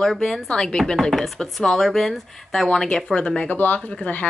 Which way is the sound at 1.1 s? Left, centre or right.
Centre.